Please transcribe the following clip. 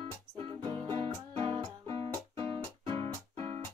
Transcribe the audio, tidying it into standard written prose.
Sneaking pina colada.